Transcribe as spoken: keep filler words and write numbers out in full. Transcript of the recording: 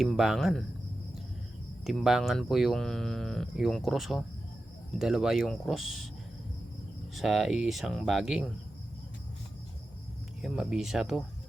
Timbangan. Timbangan po yung yung cross, oh. Dalawa yung cross sa isang baging. Yan, mabisa to.